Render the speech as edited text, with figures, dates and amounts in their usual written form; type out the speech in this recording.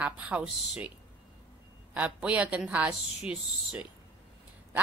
它泡水，不要跟它续水。